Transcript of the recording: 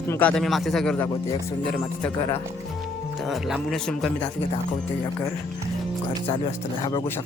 तुमका आता मी मातीचा घर दाखवते, एक सुंदर मातीचा घर हा. तर लांबूनच तुमका मी दाखवते या घर. घर चालू असतं, हा बघू शकता.